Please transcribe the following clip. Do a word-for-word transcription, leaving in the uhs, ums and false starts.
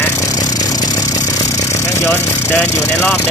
เครื่องยนต์เดินอยู่ในรอบ